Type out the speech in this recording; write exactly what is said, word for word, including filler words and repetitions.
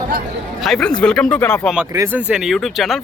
Hi friends, welcome to Gana Pharma Creations and YouTube channel.